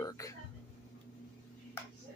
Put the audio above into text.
Work.